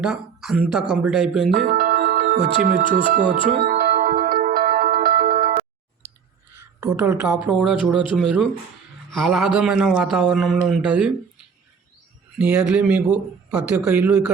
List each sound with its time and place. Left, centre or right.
0.0 s a woman's voice: centre
1.5 s speech: right
3.6 s music: right
6.6 s a woman's voice: centre
12.4 s speech: centre